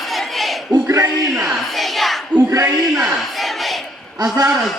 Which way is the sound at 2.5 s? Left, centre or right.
Right.